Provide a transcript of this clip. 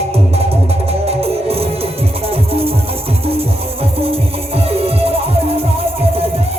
(no speech)